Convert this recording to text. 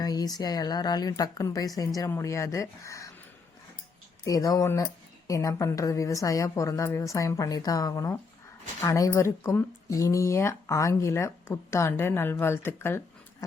ஈஸியாக எல்லாராலையும் டக்குன்னு போய் செஞ்சிட முடியாது. ஏதோ ஒன்று, என்ன பண்ணுறது, விவசாயியாக பிறந்தா விவசாயம் பண்ணி தான் ஆகணும். அனைவருக்கும் இனிய ஆங்கில புத்தாண்டு நல்வாழ்த்துக்கள்.